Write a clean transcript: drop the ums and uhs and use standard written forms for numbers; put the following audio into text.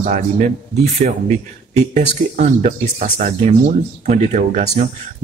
Li menm, li fème. E èske anndan espas la gen moun? Pwen dentèwogasyon.